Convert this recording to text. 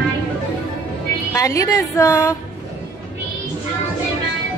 علی‌رضا.